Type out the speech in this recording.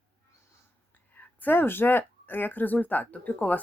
Це вже як результат. Тупікова.